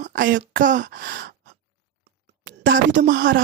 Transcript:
ఆ యొక్క దావీదు మహారాజు.